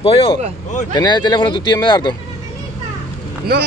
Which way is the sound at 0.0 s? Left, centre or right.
Left.